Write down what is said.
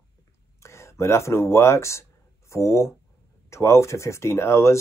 Modafinil works for 12 to 15 hours.